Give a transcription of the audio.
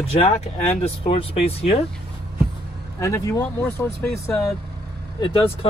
Jack and the storage space here. And if you want more storage space, it does come.